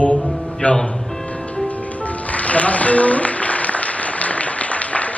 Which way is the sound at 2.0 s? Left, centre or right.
Left.